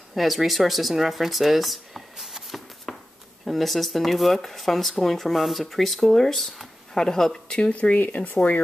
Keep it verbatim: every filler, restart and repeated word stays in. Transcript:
It has resources and references. And this is the new book, Funschooling for Moms of Preschoolers, How to Help two, three, and four-year